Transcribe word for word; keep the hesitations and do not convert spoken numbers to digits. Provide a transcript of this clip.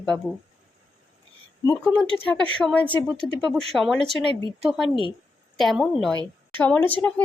বাবু। মুখ্যমন্ত্রী থাকার সময় যে বুদ্ধদেববাবু সমালোচনায় বিদ্ধ হননি তেমন নয়, সমালোচনা।